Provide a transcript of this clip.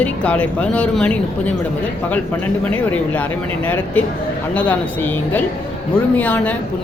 காலை 11:30 முதல் பகல் 12 மணி வரை உள்ள அரை மணி நேரத்தில் அன்னதானம் செய்யுங்கள். முழுமையான.